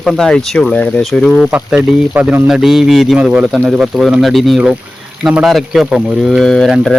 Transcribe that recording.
താഴ്ചയുള്ളൂ. ഏകദേശം ഒരു 10 അടി 11 അടി വീതിയും അതുപോലെ തന്നെ ഒരു 10-11 അടി നീളവും നമ്മുടെ അരയ്ക്കൊപ്പം ഒരു 2.5